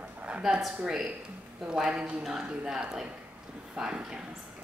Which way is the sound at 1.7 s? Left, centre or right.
Centre.